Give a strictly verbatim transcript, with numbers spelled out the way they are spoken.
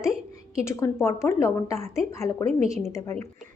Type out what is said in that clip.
কিছুক্ষণ পর পর লবণটা হাতে ভালো করে মেখে নিতে পারি।